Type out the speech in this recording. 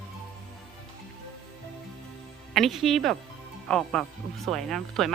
อันนี้ที่แบบออกแบบสวยนะสวย